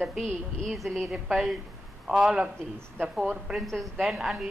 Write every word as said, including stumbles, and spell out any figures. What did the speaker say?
The being easily repelled all of these. The four princes then unleashed.